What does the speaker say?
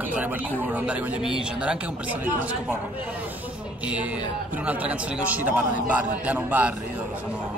Incontrare qualcuno, andare con gli amici, andare anche con persone che conosco poco. E pure un'altra canzone che è uscita parla del bar, del piano bar. Io sono